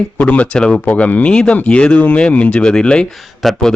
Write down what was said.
குடும்ப செலவு போக மீதம் எதுவுமே மிஞ்சுவதில்லை. தற்போது.